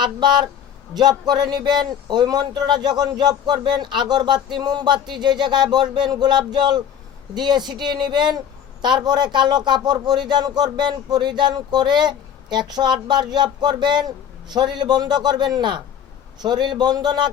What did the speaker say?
8 বার জপ করে নেবেন। ওই মন্ত্রটা যখন জপ করবেন, আগরবাতি মোমবাতি যে জায়গায় বসবেন গোলাপ জল দিয়ে ছিটিয়ে নেবেন। তারপরে কালো কাপড় পরিধান করবেন, পরিধান করে 108 বার জপ করবেন। শরীর বন্ধ করবেন না, শরীর বন্ধ না।